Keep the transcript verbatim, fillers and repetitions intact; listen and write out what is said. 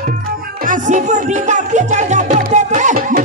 काशीपुर दी दाती चढ़ जा पोते पे।